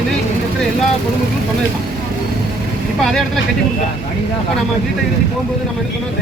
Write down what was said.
இங்கே இருக்கிற எல்லா பொதுமக்களும் சொன்னது தான். இப்போ அதே இடத்துல கட்டி கொடுத்தோம். அப்போ நம்ம வீட்டை இடிச்சு போகும்போது நம்ம என்ன சொன்னோம்?